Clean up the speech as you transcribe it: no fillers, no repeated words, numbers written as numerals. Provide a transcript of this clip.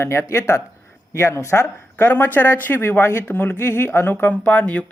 येतात. यानुसार कर्मचाऱ्याची विवाहित मुलगी ही अनुकंपा नियुक्त.